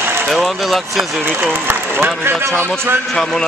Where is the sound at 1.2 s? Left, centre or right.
Right.